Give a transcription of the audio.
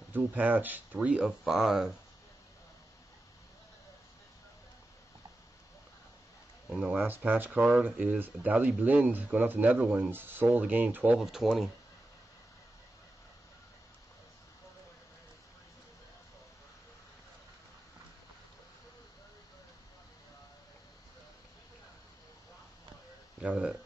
Dual patch, 3 of 5. And the last patch card is Daley Blind going out to Netherlands. Soul of the game, 12 of 20. Got a